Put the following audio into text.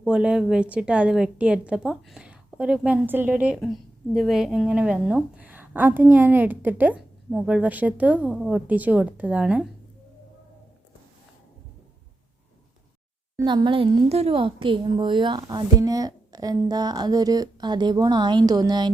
പോലെ വെച്ചിട്ട് അത് വെട്ടിയെടുത്തപ്പോൾ ഒരു പെൻസിലിന്റെ ഒരു ഇത് ഇങ്ങനെ വന്നു. അത് ഞാൻ എടുത്തിട്ട് മുകൾ വശത്ത് ഒട്ടിച്ചു കൊടുത്തതാണ്. നമ്മൾ എന്തൊരു വർക്ക് ചെയ്യുമ്പോഴും അതിന് എന്താ അതൊരു അതേപോലെ ആയെന്ന് തോന്നുക.